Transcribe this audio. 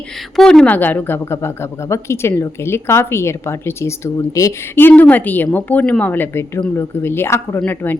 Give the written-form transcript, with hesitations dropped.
పూర్ణిమ గారు గబగబా గబగబా కిచెన్లోకి వెళ్ళి కాఫీ ఏర్పాట్లు చేస్తూ ఉంటే ఇందుమతి ఏమో పూర్ణిమ వాళ్ళ బెడ్రూమ్లోకి వెళ్ళి అక్కడ ఉన్నటువంటి